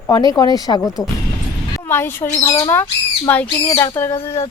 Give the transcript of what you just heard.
অনেক অনেক স্বাগত। মায়ের শরীর ভালো না, মাইকে নিয়ে ডাক্তারের কাছে।